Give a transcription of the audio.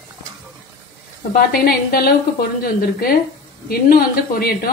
இப்போ பார்த்தீங்கன்னா இந்த அளவுக்கு பொரிஞ்சு வந்திருக்கு. இன்னும் வந்து பொரியட்டும்.